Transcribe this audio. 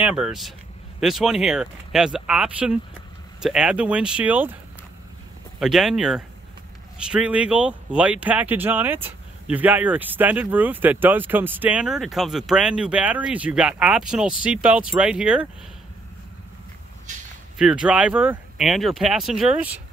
Ambers. This one here has the option to add the windshield. Again, your street legal light package on it. You've got your extended roof that does come standard. It comes with brand new batteries. You've got optional seat belts right here for your driver and your passengers.